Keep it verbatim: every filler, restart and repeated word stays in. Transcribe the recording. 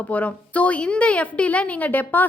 போகிறோம். ஸோ இந்த எஃப்டியில் நீங்கள் டெபாசிட்.